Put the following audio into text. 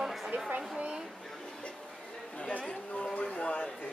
Different way. You know we want it.